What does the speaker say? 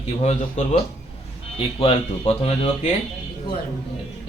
কিভাবে যোগ করব? ইকুয়াল টু, প্রথমে দেবো কি? ইকুয়াল।